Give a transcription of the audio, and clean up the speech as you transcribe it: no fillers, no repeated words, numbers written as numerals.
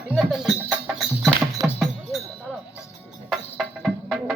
சின்ன தம்பி.